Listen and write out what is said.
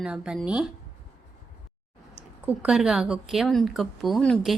ಬನ್ನಿ. ಕುಕ್ಕರ್ಗೆ ಆಗೋಕ್ಕೆ 1 ಕಪ್ಪು ನುಗ್ಗೆ.